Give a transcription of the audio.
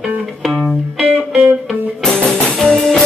(no speech)